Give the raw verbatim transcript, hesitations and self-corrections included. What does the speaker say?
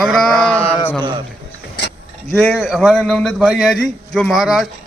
राम राम। ये हमारे नवनीत भाई हैं जी, जो महाराष्ट्र।